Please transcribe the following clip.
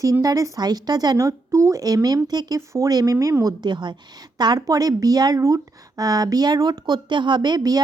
সিন্ডারের সাইজটা যেন 2 mm থেকে 4 mm এর মধ্যে হয়। তারপরে বিয়ার রোড করতে হবে।